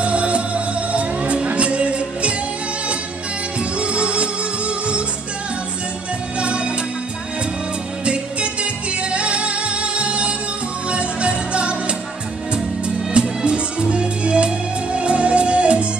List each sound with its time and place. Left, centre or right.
0.0 s music: right
3.5 s music: right
6.4 s music: right
8.0 s music: right